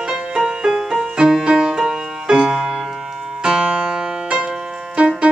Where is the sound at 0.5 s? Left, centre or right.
Centre.